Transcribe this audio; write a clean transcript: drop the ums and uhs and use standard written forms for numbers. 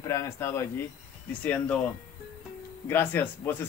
Han estado allí diciendo, gracias, Voces.